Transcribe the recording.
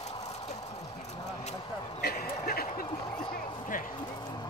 Okay.